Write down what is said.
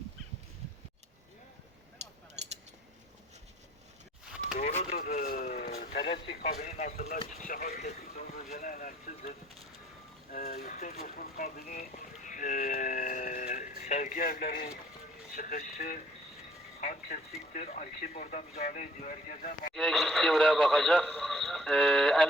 Doğrudur. Telesi kabini nasırlar çıkışı hat kesik doğru bölgede enerjisizdir. Yüksek okul kabini sevgi evleri çıkışı hat kesiktir. Ekip orada müdahale ediyor. Herkese gitti oraya bakacak.